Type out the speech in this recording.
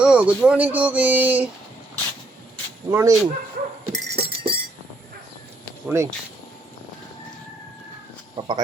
Oh, good morning, Cookie. Good morning. Morning. Papakain.